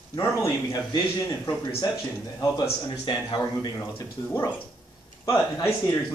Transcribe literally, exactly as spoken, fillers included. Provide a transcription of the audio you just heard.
Normally, we have vision and proprioception that help us understand how we're moving relative to the world. But an ice skater is